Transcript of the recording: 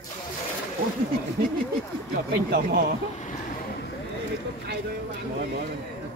Pênh tò mò.